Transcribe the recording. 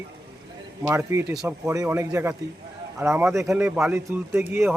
মারপিট এসব করে অনেক জায়গাতেই। আর আমাদের এখানে বালি তুলতে গিয়ে।